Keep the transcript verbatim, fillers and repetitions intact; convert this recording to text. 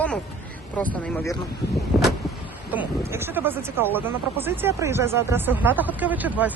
Просто неймовірно. Тому, якщо тебе зацікавила дана пропозиція, приїжджай за адресою Гната Хоткевича, двадцять.